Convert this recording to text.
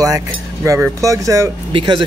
Black rubber plugs out, because